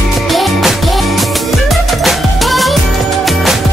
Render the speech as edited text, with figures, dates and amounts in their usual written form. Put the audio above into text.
(no speech)